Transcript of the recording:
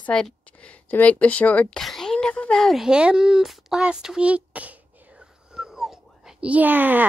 Decided to make the short kind of about him last week. Yeah.